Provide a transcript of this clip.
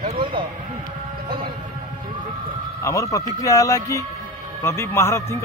ଆମର ପ୍ରତିକ୍ରିୟା ହେଲା କି ପ୍ରଦୀପ ମହାରଥୀଙ୍କ।